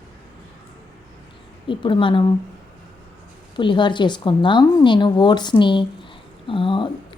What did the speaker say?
ఇప్పుడు మనం పులిహోర చేసుకుందాం. నేను ఓట్స్ని